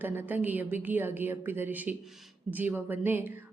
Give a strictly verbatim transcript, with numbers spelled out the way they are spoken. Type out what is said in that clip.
ತನ್ನ ತಂಗಿಯ ಬಿಗಿಯಾಗಿ ಅಪ್ಪಿದ ರಿಷಿ. ಜೀವವನ್ನೇ.